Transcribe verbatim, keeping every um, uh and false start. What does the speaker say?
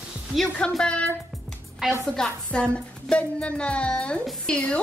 Cucumber. I also got some bananas.